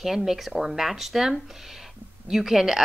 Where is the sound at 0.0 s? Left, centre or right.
Centre.